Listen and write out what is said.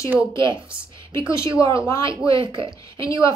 Your gifts, because you are a light worker and you have